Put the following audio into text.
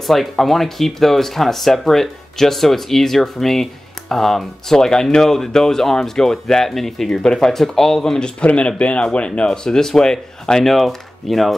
It's like I want to keep those kind of separate just so it's easier for me. So like I know that those arms go with that minifigure, but if I took all of them and just put them in a bin, I wouldn't know. So this way I know, you know,